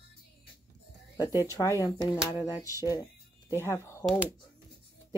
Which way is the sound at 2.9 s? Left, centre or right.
Centre.